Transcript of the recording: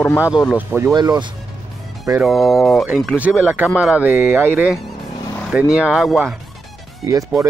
Formados los polluelos, pero inclusive la cámara de aire tenía agua y es por